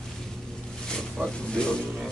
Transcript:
The fucking building, man.